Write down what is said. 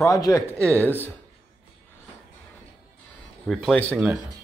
Project is replacing the